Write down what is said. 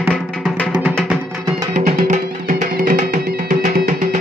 (no speech)